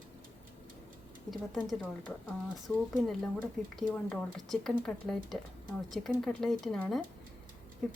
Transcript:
$25. സൂപ്പിനെല്ലാം കൂടെ $51. Chicken cutlet, chicken കട്ട്ലേറ്റിനാണ്.